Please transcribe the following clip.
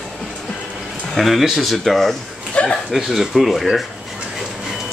And then this is a dog. This is a poodle here.